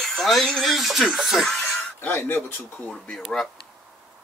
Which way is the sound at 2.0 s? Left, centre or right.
Left.